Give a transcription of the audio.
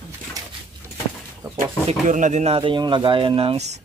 Tapos secure na din natin yung lagayan ng